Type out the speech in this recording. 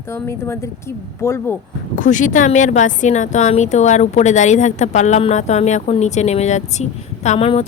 তো আমি তোমাদের কি বলবো, খুশিতে আমি আর বাঁচছি না। তো আমি তো আর উপরে দাঁড়িয়ে থাকতে পারলাম না, তো আমি এখন নিচে নেমে যাচ্ছি। তো আমার মতো।